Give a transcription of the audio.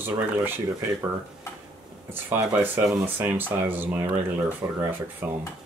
This is a regular sheet of paper. It's 5 by 7, the same size as my regular photographic film.